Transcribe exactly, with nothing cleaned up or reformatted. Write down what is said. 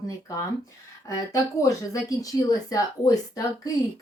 Виробника. Е, Також закінчилася ось такий.